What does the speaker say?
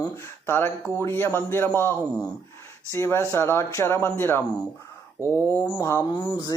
தரக்கூடிய மந்திரமாகும். சிவ சடாட்சர மந்திரம். ஓம் ஹம்.